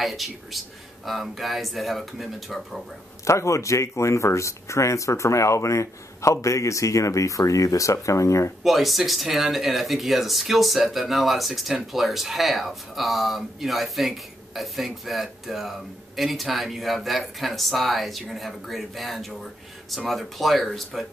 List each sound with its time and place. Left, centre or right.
0.0 s speech: centre
3.3 s speech: left
8.6 s speech: centre